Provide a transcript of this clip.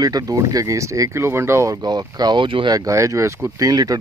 Litre दूध के against 1 kilo वंडा और काओ जो है, गाय जो है, इसको 3 लीटर।